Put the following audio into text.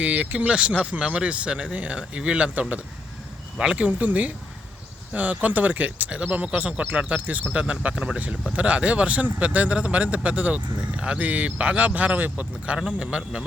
Accumulation of memories అనేది వీళ్ళంత ఉండదు. వాళ్ళకి ఉంటుంది కొంతవరకే. ఏదో బొమ్మ కోసం కొట్లాడతారు, తీసుకుంటారు, దాన్ని పక్కన పడేసి వెళ్ళిపోతారు. అదే వర్షన్ పెద్ద అయిన తర్వాత మరింత పెద్దది అవుతుంది, అది బాగా భారం అయిపోతుంది. కారణం.